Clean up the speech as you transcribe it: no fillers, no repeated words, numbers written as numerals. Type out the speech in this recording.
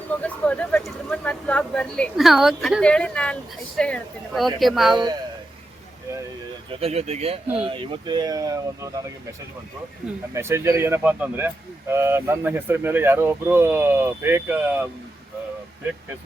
ಮುಗಿಸ್ಬೋದು, but ಇದ್ರ ಮುಂದೆ ಮತ್ತೆ ವ್ಲಾಗ್ ಬರ್ಲಿ ಅಂತೇಳಿ ನಾನು ಇಷ್ಟೇ ಹೇಳ್ತೀನಿ. ಓಕೆ ಮಾವು. ಜೊತೆ ಜೊತೆಗೆ ಇವತ್ತೇ ಒಂದು ನನಗೆ ಮೆಸೇಜ್ ಬಂತು. ಆ ಮೆಸೇಜ್ ಏನಪ್ಪಾ ಅಂತಂದ್ರೆ, ನನ್ನ ಹೆಸರ ಮೇಲೆ ಯಾರೋ ಒಬ್ರು ಫೇಕ್ ಫೇಕ್.